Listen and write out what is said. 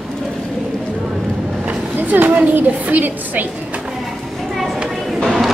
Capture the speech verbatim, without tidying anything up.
This is when he defeated Satan.